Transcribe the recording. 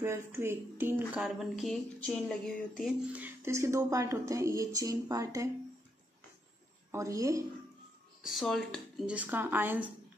12 to 18 carbon की एक chain लगी हुई होती है। तो इसके दो पार्ट होते हैं, ये चेन पार्ट है और ये सॉल्ट जिसका आयन।